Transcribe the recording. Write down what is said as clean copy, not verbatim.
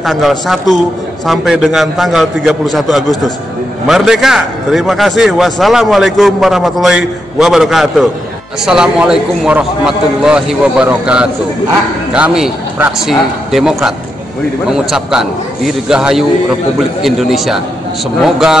Tanggal 1 sampai dengan tanggal 31 Agustus. Merdeka! Terima kasih. Wassalamualaikum warahmatullahi wabarakatuh. Assalamualaikum warahmatullahi wabarakatuh. Kami fraksi Demokrat mengucapkan Dirgahayu Republik Indonesia. Semoga